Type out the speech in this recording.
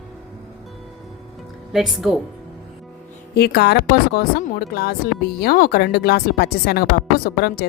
Let's go. ఈ కారపూస కోసం 3 గ్లాసులు బియ్యం, ఒక 2 గ్లాసులు పచ్చిశనగపప్పు శుభ్రం.